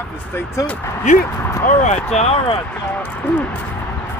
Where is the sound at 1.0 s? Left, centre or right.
Left.